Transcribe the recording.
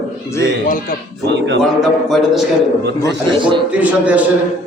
জি। World cup কয়টা দেশ খেলে? 32 দেশের।